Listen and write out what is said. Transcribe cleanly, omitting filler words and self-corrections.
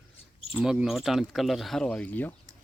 મગનો અટાણ કલર સારો આવી ગયો.